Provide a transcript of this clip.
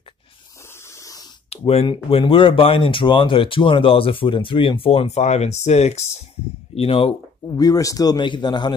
When we were buying in Toronto at $200 a foot and 3 and 4 and 5 and 6, you know, we were still making that